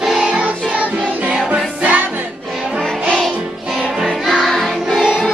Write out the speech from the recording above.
Little children, there were 7, there were 8, there were 9 little.